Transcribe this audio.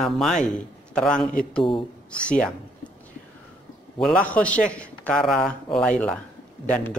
Menamai terang itu siang. Welachoshech kara laila, dan.